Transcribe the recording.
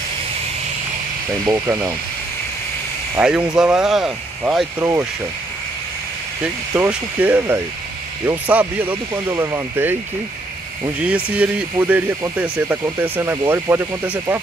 Tem boca não. Aí uns lá vai, ai, trouxa. Que trouxa o quê, velho? Eu sabia desde quando eu levantei que um dia isso poderia acontecer. Tá acontecendo agora e pode acontecer pra